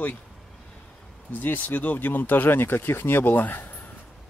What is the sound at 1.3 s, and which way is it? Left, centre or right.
Speech, left.